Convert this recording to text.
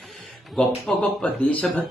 గొప్ప గొప్ప దేశభక్తి.